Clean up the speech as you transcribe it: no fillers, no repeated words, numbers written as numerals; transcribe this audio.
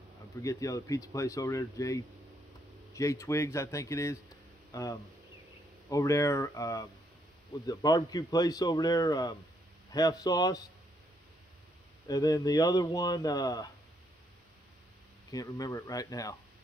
I forget the other pizza place over there, J Twigs, I think it is. Over there, with the barbecue place over there, Half Sauce. And then the other one, can't remember it right now.